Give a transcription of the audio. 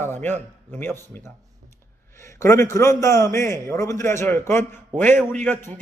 안 하면 의미 없습니다. 그러면 그런 다음에 여러분들이 하셔야 할 건 왜 우리가 두